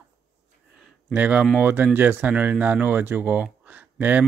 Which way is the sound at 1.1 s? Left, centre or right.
Centre.